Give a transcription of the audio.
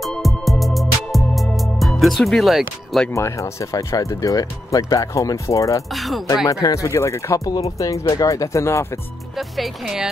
This would be like my house if I tried to do it, like back home in Florida. Oh, right, My parents would get a couple little things, be like, all right, that's enough. It's the fake hand.